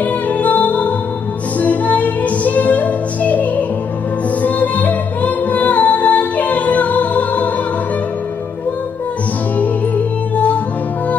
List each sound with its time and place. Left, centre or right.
0.0 s music: left
10.3 s music: left